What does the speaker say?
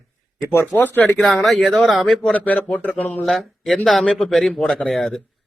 இப்போ ஒரு போஸ்டர் அடிக்கிறாங்கன்னா ஏதோ ஒரு அமைப்போட பேரை போட்டிருக்கணும்ல, எந்த அமைப்பு பேரையும் போட கிடையாது.